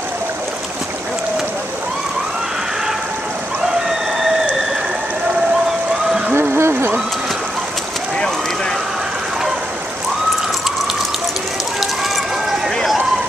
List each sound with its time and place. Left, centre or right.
4.2 s rain on surface: centre
6.4 s a sound: right
12.4 s run: centre